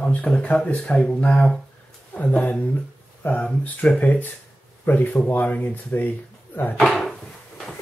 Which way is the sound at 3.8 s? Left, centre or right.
Left.